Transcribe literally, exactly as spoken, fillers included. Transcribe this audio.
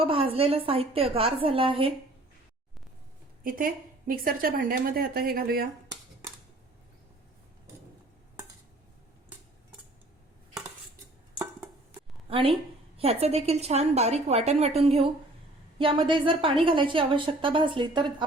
भाजलेलं साहित्य गार झालं आहे. इथे मिक्सरच्या भांड्यामध्ये आता हे घालूया. आणि ह्याचं देखील छान बारीक वाटण वाटून घेऊ. यामध्ये जर पाणी घालायची आवश्यकता भासली तर.